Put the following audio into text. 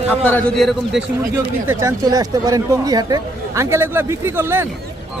আপনারা যদি এরকম দেশি মুরগিও কিনতে চান চলে আসতে পারেন টঙ্গী হাটে। আঙ্কেল, এগুলো বিক্রি করলেন?